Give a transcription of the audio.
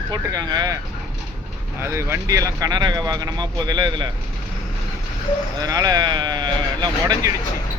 போட்டிருக்காங்க. அது வண்டியெல்லாம் கனரக வாகனமாக போதில்ல இதில், அதனால் எல்லாம் உடஞ்சிடுச்சு.